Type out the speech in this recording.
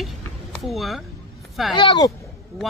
4, 5. Where you go? 1.